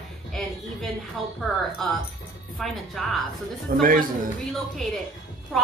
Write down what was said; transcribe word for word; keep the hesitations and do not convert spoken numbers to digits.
and even help her uh, find a job. So this is Amazing. Someone who relocated.